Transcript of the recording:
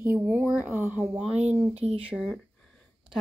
He wore a Hawaiian t-shirt.